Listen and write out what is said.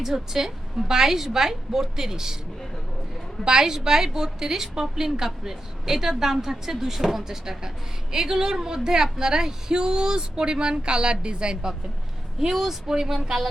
হচ্ছে 22 by 32, 22 by 32 poplin কাপড়ের। এটার দাম থাকছে 250 টাকা। এগুলোর মধ্যে আপনারা হিউজ পরিমাণ কালার ডিজাইন পাবেন, হিউজ পরিমাণ কালার।